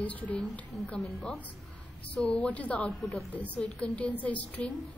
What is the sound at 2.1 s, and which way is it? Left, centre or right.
A woman's voice, centre.